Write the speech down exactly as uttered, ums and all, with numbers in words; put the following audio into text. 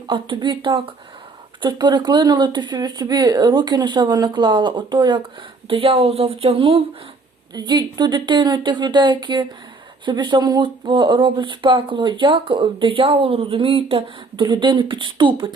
А тобі так щось переклинуло, ти собі, собі руки на себе наклала. Ото як диявол завтягнув ді- ту дитину і тих людей, які собі самогубство роблять в пекло, як диявол, розумієте, до людини підступить.